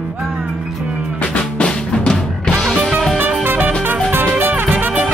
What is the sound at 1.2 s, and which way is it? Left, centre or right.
Music, left.